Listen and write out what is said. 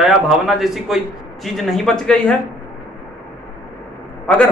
दया भावना जैसी कोई चीज नहीं बच गई है? अगर